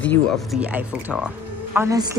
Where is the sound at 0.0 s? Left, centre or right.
Centre.